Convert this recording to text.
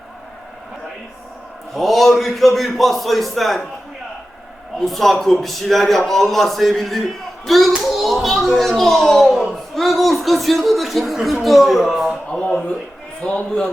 Harika bir pas Saiss'ten. Masuaku bir şeyler yap. Allah seni bildiği. Ve gol! Weghorst kaçırdı, dakika Çok kötü vurdu 44. ya. Ama son anda uyandı.